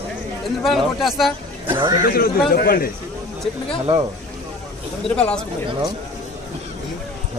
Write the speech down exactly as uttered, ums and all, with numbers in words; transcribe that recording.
ఎన్ని రూపాయలు కొట్టేస్తా? చెప్పండి. చెప్పినగా. హలో. తొమ్మిది రూపాయలు రాసుకున్నాను. హలో.